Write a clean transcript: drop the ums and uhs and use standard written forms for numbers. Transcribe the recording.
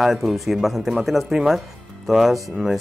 De producir bastante materias primas, todas